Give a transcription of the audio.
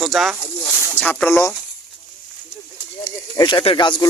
সোজা ঝাপটালো এই টাইপের গাছগুলো।